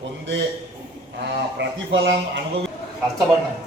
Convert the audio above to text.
పొందే ఆ ప్రతిఫలం అనుభవి కష్టపడినా.